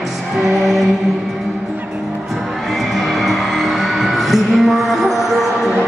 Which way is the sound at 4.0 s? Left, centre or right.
Centre.